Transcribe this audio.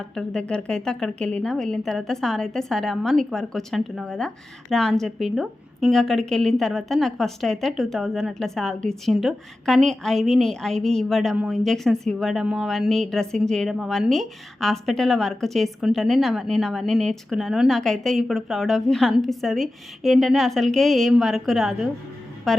Doctor దగ్గరికి అయితే అక్కడికి వెళ్ళిన తర్వాత సార్ అయితే సరే అమ్మ నీకు వర్క్ వచ్చి అంటున్నావు కదా రా అని చెప్పిండు. ఇంకా అక్కడికి వెళ్ళిన తర్వాత నాకు ఫస్ట్ అయితే 2000 అట్లా శాలరీ ఇచ్చిండ్రు. కానీ ఐవి ఇవ్వడము, ఇంజెక్షన్స్ ఇవ్వడము, అవన్నీ డ్రెస్సింగ్ చేయడం, అవన్నీ హాస్పిటల్లో వర్క్ చేసుకుంటూనే నేను అవన్నీ నేర్చుకున్నాను. నాకైతే ఇప్పుడు proud of you అనిపిస్తుంది. ఏంటంటే అసలుకే ఏం వర్క్ రాదు.